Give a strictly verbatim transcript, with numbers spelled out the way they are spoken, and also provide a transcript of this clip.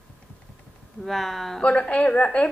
Và Còn em em.